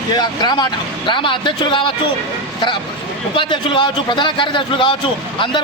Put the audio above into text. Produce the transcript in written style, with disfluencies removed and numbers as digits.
గ్రామ అధ్యక్షులు కావచ్చు, ఉపాధ్యక్షులు కావచ్చు, ప్రధాన కార్యదర్శులు కావచ్చు, అందరూ.